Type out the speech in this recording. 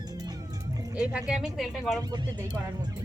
এই ফাঁকে আমি তেলটা গরম করতে দেই কড়ার মধ্যে।